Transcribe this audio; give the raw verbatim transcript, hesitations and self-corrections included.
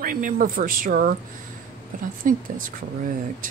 Remember for sure, but I think that's correct.